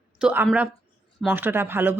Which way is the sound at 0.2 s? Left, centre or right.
Centre.